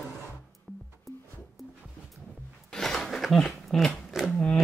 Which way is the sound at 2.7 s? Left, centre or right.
Centre.